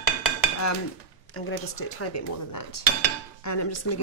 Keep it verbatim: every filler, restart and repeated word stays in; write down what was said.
Um, I'm gonna just do a tiny bit more than that. And I'm just gonna give